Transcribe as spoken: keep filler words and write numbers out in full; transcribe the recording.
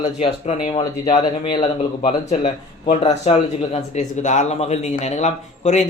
Astro numerology, ஜாதகமே இல்லாதவங்களுக்கு பலன் சொல்ல போன்ற அஸ்ட்ராலஜிக்கல் கன்சல்டேஷனுக்கு தாராளமாக நீங்கள் அணுகலாம். குறைந்த.